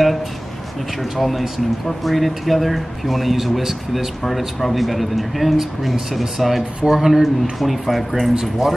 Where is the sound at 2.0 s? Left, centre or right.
Centre.